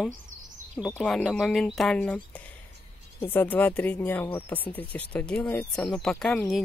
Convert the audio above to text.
Буквально моментально. За 2-3 дня. Вот, посмотрите, что делается. Но пока мне